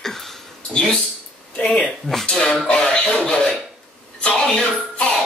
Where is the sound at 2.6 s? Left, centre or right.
Centre.